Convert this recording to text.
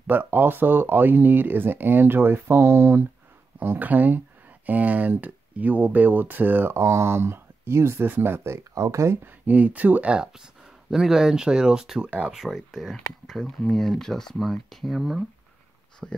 But also, all you need is an Android phone, okay? And you will be able to use this method, okay? You need two apps. Let me go ahead and show you those two apps right there. Okay, let me adjust my camera so